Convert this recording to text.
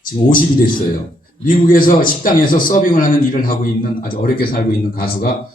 지금 50이 됐어요. 미국에서 식당에서 서빙을 하는 일을 하고 있는 아주 어렵게 살고 있는 가수가.